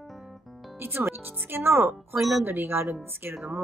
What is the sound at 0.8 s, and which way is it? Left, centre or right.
A woman's voice, right.